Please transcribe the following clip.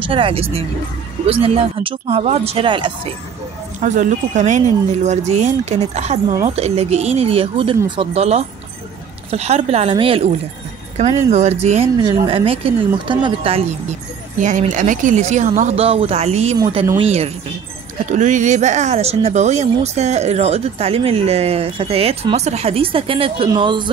شارع الإسناوي، وبإذن الله هنشوف مع بعض شارع القفال. عاوز أقول لكم كمان ان الورديان كانت أحد مناطق اللاجئين اليهود المفضلة في الحرب العالمية الأولى. كمان الورديان من الأماكن المهتمة بالتعليم، يعني من الأماكن اللي فيها نهضة وتعليم وتنوير. هتقولوا لي ليه بقى؟ علشان نبوية موسى رائدة تعليم الفتيات في مصر الحديثة كانت ناظرة.